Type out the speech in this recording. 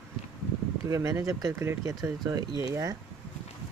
क्योंकि मैंने जब कैलकुलेट किया था तो यही आया।